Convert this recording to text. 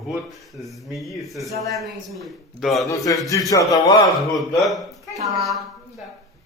Год змії, це ж. Зеленої змії. Да, ну це ж, дівчата, ваш год, да? Так. Да.